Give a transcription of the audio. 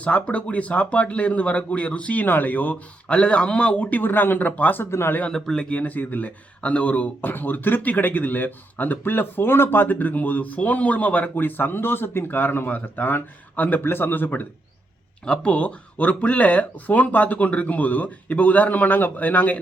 சாப்பிடக்கூடிய சாப்பாட்டுல இருந்து வரக்கூடிய ருசியினாலேயோ அல்லது அம்மா ஊட்டி விடுறாங்கன்ற பாசத்தினாலேயோ அந்த பிள்ளைக்கு என்ன செய்யுது இல்லை, அந்த ஒரு ஒரு திருப்தி கிடைக்குது இல்லை. அந்த பிள்ளை ஃபோனை பார்த்துட்டு இருக்கும்போது ஃபோன் மூலமாக வரக்கூடிய சந்தோஷத்தின் காரணமாகத்தான் அந்த பிள்ளை சந்தோஷப்படுது. அப்போ ஒரு பிள்ளை ஃபோன் பார்த்து கொண்டு இருக்கும்போது, இப்போ உதாரணமாக நாங்கள்